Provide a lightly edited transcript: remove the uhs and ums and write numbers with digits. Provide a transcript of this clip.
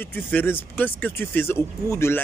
Qu'est-ce que tu faisais au cours de